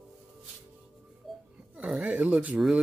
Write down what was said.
All right, it looks really,